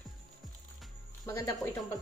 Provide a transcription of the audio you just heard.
Maganda po itong